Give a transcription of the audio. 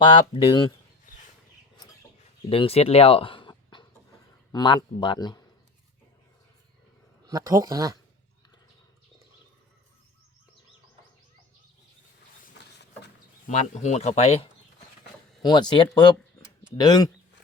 ปั๊บ ดึง ดึงเสร็จแล้ว มัดบาดนี้ มัดทกนะ มัดหวดเข้าไป หวดเสร็จปุ๊บ ดึง